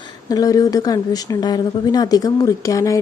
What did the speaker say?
എന്നുള്ളൊരു ഇത് കൺഫ്യൂഷൻ ഉണ്ടായിരുന്നു. അപ്പോൾ പിന്നെ അധികം മുറിക്കാനായിട്ട്.